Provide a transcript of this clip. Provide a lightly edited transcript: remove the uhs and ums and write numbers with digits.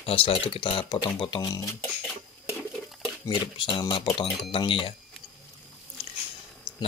Setelah itu kita potong-potong mirip sama potongan kentangnya ya. Nah,